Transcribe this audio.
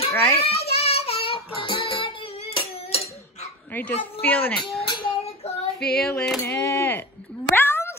Right? Are you just feeling it? Feeling it. Round.